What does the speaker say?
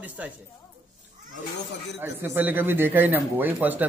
दिसता अशें. इससे पहले कभी देखा ही नहीं हमको, वही फर्स्ट टाइम.